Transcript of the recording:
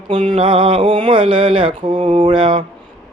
पुन्हा उमलल्या खोळ्या.